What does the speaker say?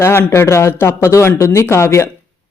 అంటాడు రా, తప్పదు అంటుంది కావ్య.